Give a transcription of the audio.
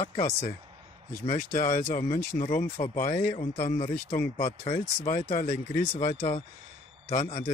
Sackgasse. Ich möchte also am München rum vorbei und dann Richtung Bad Tölz weiter, Lenggries weiter, dann an